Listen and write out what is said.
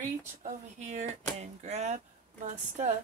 Reach over here and grab my stuff.